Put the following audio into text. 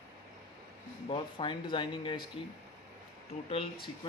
बहुत fine designing है इसकी। Total sequence.